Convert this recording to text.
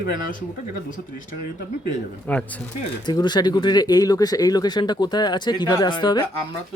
বেনারসি বুটা, যেটা 230 টাকা কিন্তু আপনি পেয়ে যাবেন। আচ্ছা, ঠিক আছে। শ্রীগুরু শাড়ি কুটিরের এই লোকেশনটা কোথায় আছে, কিভাবে আসতে হবে? আমরা তো